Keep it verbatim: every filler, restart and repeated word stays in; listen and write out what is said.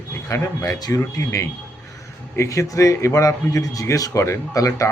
এখানে ম্যাচিউরিটি নেই। এক্ষেত্রে এবার আপনি যদি জিজ্ঞেস করেন, তাহলে।